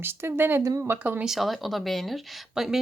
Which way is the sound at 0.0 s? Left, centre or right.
Right.